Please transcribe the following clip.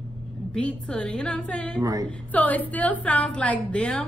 beat to it. You know what I'm saying? Right. So it still sounds like them.